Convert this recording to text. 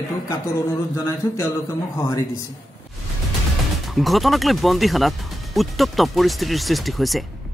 এইটো কাতৰ অনুৰোধ জনাইছোঁ, তেওঁলোকে মোক সঁহাৰি দিছে। ঘটনাক লৈ বন্দীশালাত উত্তপ্ত পৰিস্থিতিৰ সৃষ্টি হৈছে।